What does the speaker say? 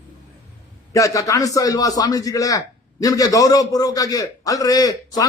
ಕಾಣಿಸ್ತಾ ಇಲ್ವಾ ಸ್ವಾಮೀಜಿಗಳೇ ನಿಮ್ಗೆ? ಗೌರವಪೂರ್ವಕವಾಗಿ ಅಲ್ರಿ ಸ್ವಾಮಿ.